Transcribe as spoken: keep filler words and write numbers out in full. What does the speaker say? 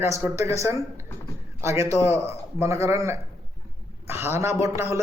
কাজ করতে গেছেন, আগে তো মনে করেন হানা বটনা হলে।